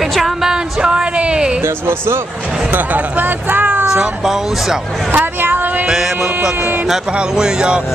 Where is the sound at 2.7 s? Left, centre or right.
Right.